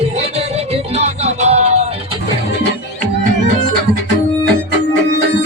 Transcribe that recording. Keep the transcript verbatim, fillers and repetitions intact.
मेरे भीम का कमाल।